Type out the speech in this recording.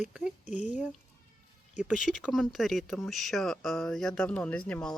І пишіть коментарі, тому що я давно не знімала.